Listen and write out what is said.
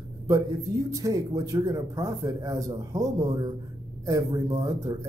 But if you take what you're going to profit as a homeowner every month or